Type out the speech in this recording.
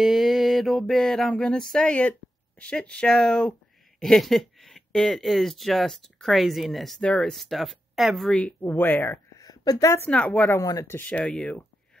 Little bit, I'm going to say it, shit show. It is just craziness. There is stuff everywhere. But that's not what I wanted to show you.